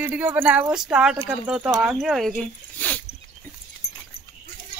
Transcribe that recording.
Video बनाए वो start कर दो तो आगे होएगी।